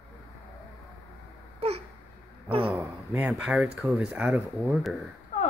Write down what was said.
Oh, man, Pirates Cove is out of order.